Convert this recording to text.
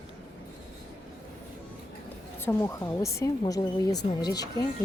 В цьому хаосі, можливо, є знижечки.